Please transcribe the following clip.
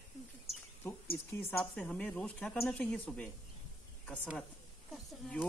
तो इसके हिसाब से हमें रोज क्या करना चाहिए? सुबह कसरत, योग।